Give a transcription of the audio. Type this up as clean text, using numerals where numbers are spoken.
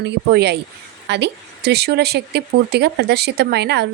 మునిగిపోయాయి. అది త్రిశూల శక్తి పూర్తిగా ప్రదర్శితమైన.